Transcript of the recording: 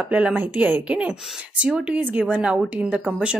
आपल्याला माहिती आहे की नाही? CO2 is given out in the combustion.